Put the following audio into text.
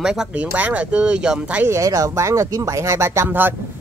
Máy phát điện bán là cứ dòm thấy vậy là bán kiếm bậy 200-300 thôi.